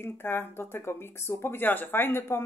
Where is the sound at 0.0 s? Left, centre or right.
Left.